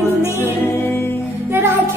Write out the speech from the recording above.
Name that I